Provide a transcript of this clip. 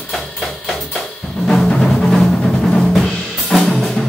(no speech)